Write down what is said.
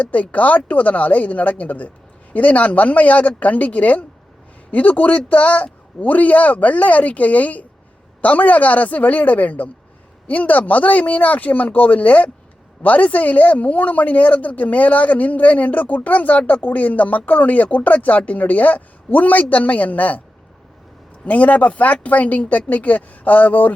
காட்டுவதனாலே இது நடக்கின்றது. இதை நான் வன்மையாக கண்டிக்கிறேன். இது குறித்த உரிய வெள்ளை அறிக்கையை தமிழக அரசு வெளியிட வேண்டும். இந்த மதுரை மீனாட்சி அம்மன் கோவிலே வரிசையிலே 3 மணி நேரத்திற்கு மேலாக நின்றேன் என்று குற்றம் சாட்டக்கூடிய இந்த மக்களுடைய குற்றச்சாட்டினுடைய உண்மைத்தன்மை என்ன? நீங்கள் தான் இப்போ fact finding technique ஒரு